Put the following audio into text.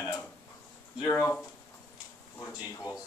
Of 0, which equals